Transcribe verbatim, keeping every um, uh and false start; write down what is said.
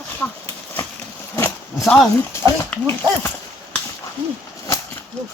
Saan? Ay, ano tayo?